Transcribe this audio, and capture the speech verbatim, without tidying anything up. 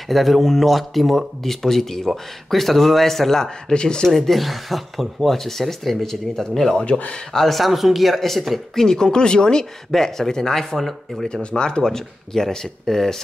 È davvero un ottimo dispositivo. Questa doveva essere la recensione dell'Apple Watch Series tre, invece è diventato un elogio al Samsung Gear S tre. Quindi conclusioni, beh, se avete un iPhone e volete uno smartwatch, Gear S, eh,